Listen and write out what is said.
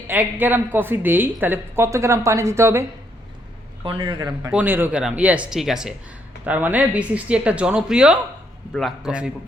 1 গ্রাম coffee দেই, তাহলে কত গ্রাম পানি দিতে হবে? 15 গ্রাম পানি। 15 গ্রাম, ইয়েস, ঠিক আছে। তার মানে V60 একটা জনপ্রিয় ব্ল্যাক কফি।